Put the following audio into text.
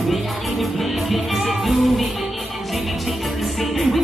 Without even blinking, I said, you need energy, be changing the scene. We